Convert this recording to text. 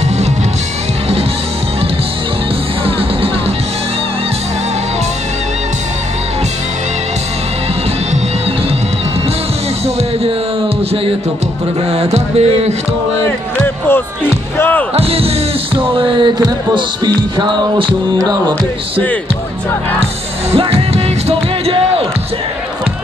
Kdybych to věděl, že je to poprvé, tak bych tolik nepospíchal. A kdybys tolik nepospíchal, sundal bych si. A kdybych to věděl,